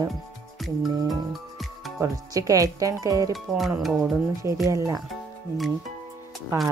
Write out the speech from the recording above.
പിന്നെ കുറച്ച് കയറ്റാൻ കയറി പോകണം, റോഡൊന്നും ശരിയല്ല.